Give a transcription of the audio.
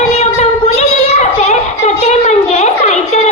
योगदान कोणी दिले असेल तर ते म्हणजे साहित्य.